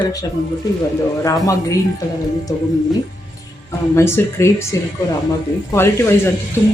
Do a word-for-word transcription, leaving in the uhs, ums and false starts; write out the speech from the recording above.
Collection ಬಂದ್ಬಿಟ್ಟು ಈ ಒಂದು ರಾಮ ಗ್ರೀನ್ ಕಲರಲ್ಲಿ ತೊಗೊಂಡಿದ್ದೀನಿ. Mysuru crepe silk Rama green. Quality wise ಅಂತೂ ತುಂಬ.